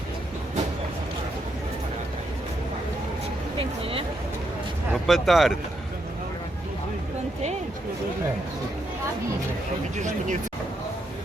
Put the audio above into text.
Pięknie, nie? No petarda. Pięknie.